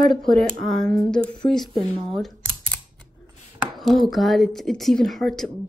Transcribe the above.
Try to put it on the free spin mode. Oh god, it's even hard to.